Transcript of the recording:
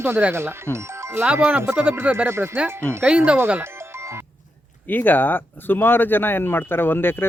ತೊಂದರೆ ಆಗಲ್ಲ. ಲಾಭ ಬರ್ತದೆ ಬಿಡ್ತದೆ ಬೇರೆ ಪ್ರಶ್ನೆ, ಕೈಯಿಂದ ಹೋಗಲ್ಲ. ಈಗ ಸುಮಾರು ಜನ ಏನು ಮಾಡ್ತಾರೆ, 1 ಎಕರೆ.